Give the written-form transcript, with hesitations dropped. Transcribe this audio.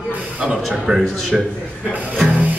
I love Chuck Berry's shit.